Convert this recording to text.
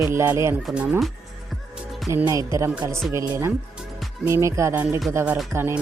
వెళ్ళాలి అనుకున్నాము. నిన్న ఇద్దరం కలిసి వెళ్ళినాం. మేమే కాదండి, గోదావరిఖని.